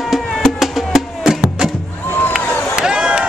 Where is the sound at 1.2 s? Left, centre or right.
Centre.